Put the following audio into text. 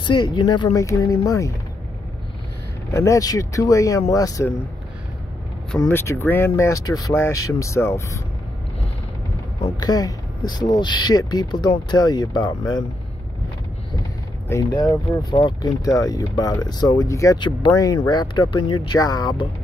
That's it. You're never making any money. And that's your 2 a.m. lesson from Mr. Grandmaster Flash himself. Okay? This little shit people don't tell you about, man. They never fucking tell you about it. So when you got your brain wrapped up in your job,